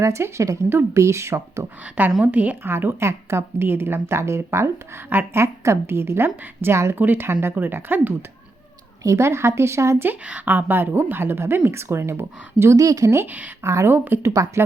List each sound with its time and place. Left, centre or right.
0.0 s a woman's voice: right
1.8 s a woman's voice: right
2.7 s a woman's voice: right
5.0 s a woman's voice: right
5.4 s a woman's voice: right
9.0 s a woman's voice: right
10.4 s a woman's voice: right
12.7 s speech: right
13.2 s a woman's voice: right
13.6 s a woman's voice: right
13.9 s a woman's voice: right
14.3 s speech: right